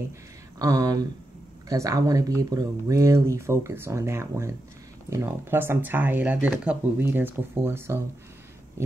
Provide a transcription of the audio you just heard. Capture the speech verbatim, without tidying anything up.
Um, because I want to be able to really focus on that one, you know. Plus, I'm tired. I did a couple readings before, so, you